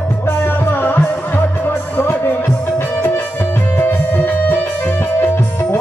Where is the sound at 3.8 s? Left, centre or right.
Left.